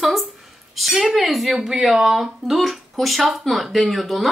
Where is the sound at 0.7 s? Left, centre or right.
Centre.